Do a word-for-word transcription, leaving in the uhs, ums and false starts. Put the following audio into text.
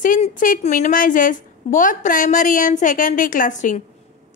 since it minimizes both primary and secondary clustering.